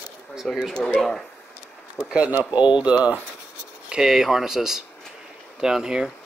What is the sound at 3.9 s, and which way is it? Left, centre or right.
Speech, centre.